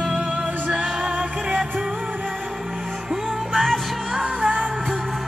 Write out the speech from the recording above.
Creatura, un bacio lento.